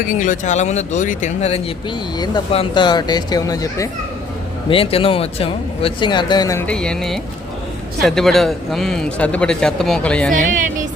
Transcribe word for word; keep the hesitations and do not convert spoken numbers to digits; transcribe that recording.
కింగ్లో చాలామంది దోరి తింటున్నారని చెప్పి, ఏందబ్బా అంత టేస్ట్ ఏముందని చెప్పి మేము తిందాం వచ్చాము. వచ్చి ఇంకా అర్థమైందంటే ఇవన్నీ సర్దిపడే సర్దిపడే చెత్త మొక్కలు ఇవన్నీ. సరేనండి.